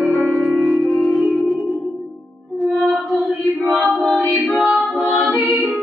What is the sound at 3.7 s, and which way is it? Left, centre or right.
A capella, centre.